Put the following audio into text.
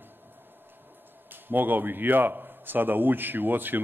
Mogao bih i ja sada ući u ocjenu.